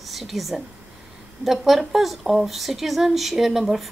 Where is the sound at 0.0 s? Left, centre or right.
Centre.